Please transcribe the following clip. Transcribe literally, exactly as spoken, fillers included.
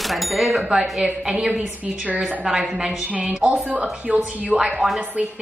Expensive, but if any of these features that I've mentioned also appeal to you, I honestly